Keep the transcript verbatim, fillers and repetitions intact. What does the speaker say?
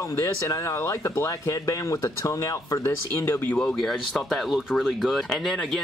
On this, and I, I like the black headband with the tongue out for this N W O gear. I just thought that looked really good. And then again,